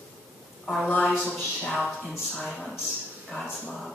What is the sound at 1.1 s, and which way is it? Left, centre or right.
Speech, centre.